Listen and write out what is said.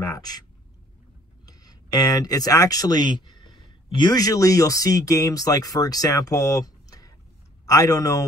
Match. And it's actually, usually you'll see games like, for example, I don't know.